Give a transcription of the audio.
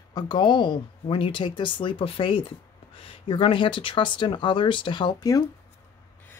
A goal when you take this leap of faith. You're going to have to trust in others to help you.